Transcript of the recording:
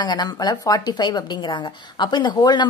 நம்மள 45 அப்படிங்கிறாங்க. அப்போ இந்த ஹோல் நம்பர்.